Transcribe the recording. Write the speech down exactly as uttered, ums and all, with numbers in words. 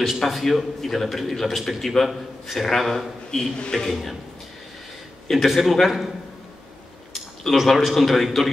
Espacio y de la, y la perspectiva cerrada y pequeña. En tercer lugar, los valores contradictorios.